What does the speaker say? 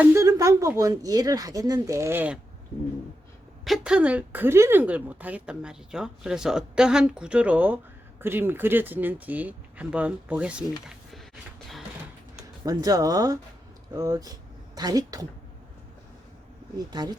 만드는 방법은 이해를 하겠는데 패턴을 그리는 걸 못 하겠단 말이죠. 그래서 어떠한 구조로 그림이 그려지는지 한번 보겠습니다. 자, 먼저 여기 다리통, 이 다리.